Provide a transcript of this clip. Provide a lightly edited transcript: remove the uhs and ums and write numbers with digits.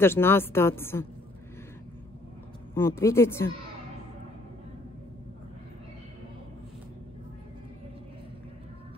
Должна остаться. Вот, видите?